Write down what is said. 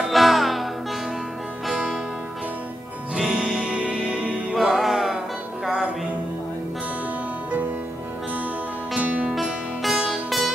Jiwa kami.